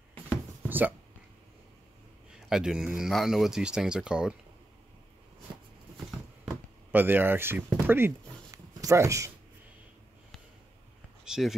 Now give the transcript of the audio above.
So, I do not know what these things are called, but they are actually pretty fresh. See if